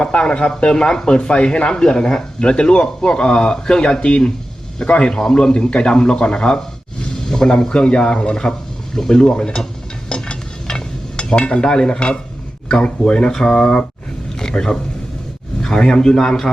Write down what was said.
มาตั้งนะครับ เติมน้ำเปิดไฟให้น้ำเดือดนะฮะเดี๋ยวเราจะลวกพวกเครื่องยาจีน แล้วก็เห็ดหอมรวมถึงไก่ดำเราก่อนนะครับ แล้วก็นำเครื่องยาของเรานะครับ ลงไปลวกเลยนะครับ พร้อมกันได้เลยนะครับกลางป่วยนะครับ ลงไปครับ ขาแฮมยูนานครั